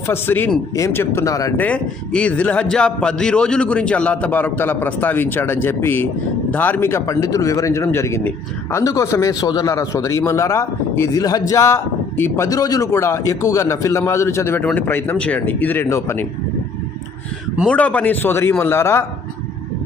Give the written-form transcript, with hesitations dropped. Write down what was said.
ముఫస్సిరీన్ ఏం చెప్తున్నారంటే ఈ జిల్హజ్జా 10 రోజుల గురించి అల్లాహ్ తబారక్ తఆలా ప్రస్తావించాడని చెప్పి ధార్మిక పండితులు వివరించడం జరిగింది. అందుకోసమే సోదరులారా, సోదరీమణులారా, ఈ జిల్హజ్జా ఈ 10 రోజులు కూడా ఎక్కువగా నఫిల్ నమాజులు చదివేటువంటి ప్రయత్నం చేయండి. ఇది రెండో పని. మూడో పని సోదరీమణులారా,